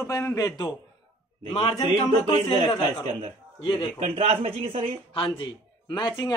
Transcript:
रुपए में बेच दो, मार्जिन कम रखो, सेल ज्यादा इसके अंदर। ये देखो कंट्रास्ट मैचिंग है सर ये। हाँ जी, मैचिंग।